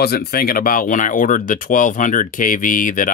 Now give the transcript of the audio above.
Wasn't thinking about when I ordered the 1200 kV that